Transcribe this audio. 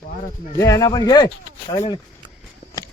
घे यांना पण घे सगळ्यांना.